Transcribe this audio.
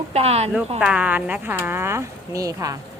ลูกตาล ลูกตาลนะคะ นี่ค่ะ